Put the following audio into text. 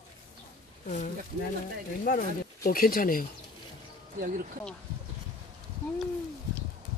나는 웬만하면 또 괜찮아요. 여기로 큰.